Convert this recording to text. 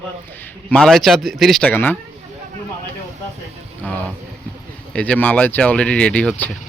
মালাই চা 30 টাকা না? ও, এই যে মালাই চা অলরেডি রেডি হচ্ছে।